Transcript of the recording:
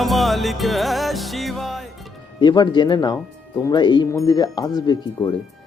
এবার জেনে নাও তোমরা এই মন্দিরে আসবে কি করে।